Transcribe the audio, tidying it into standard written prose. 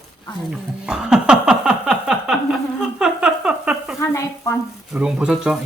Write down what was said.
아니. 화낼 뻔. 여러분 보셨죠?